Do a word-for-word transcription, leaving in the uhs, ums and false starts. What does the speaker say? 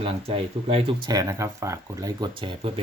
ลังใจทุกไลค์ทุกแชร์นะครับ ฝากกดไลค์กดแชร์เพื่อเป็น